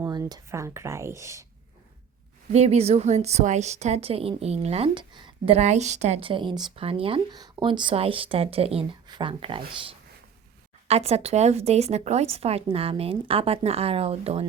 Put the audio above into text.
Und Frankreich. Wir besuchen zwei Städte in England, drei Städte in Spanien und zwei Städte in Frankreich. At sa 12 days na Kreuzfahrt namin, 4 na araw doon.